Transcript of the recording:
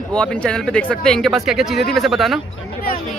वो आप इन चैनल पे देख सकते हैं। इनके पास क्या क्या चीज़ें थी वैसे बताना।